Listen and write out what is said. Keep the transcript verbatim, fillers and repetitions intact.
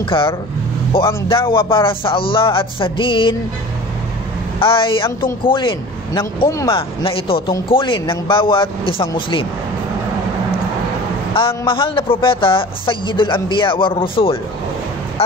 Munkar o ang dawa para sa Allah at sa din ay ang tungkulin ng umma na ito, tungkulin ng bawat isang Muslim. Ang mahal na propeta, Sayyidul Anbiya war Rasul,